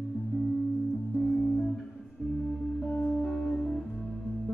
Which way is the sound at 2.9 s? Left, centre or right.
Left.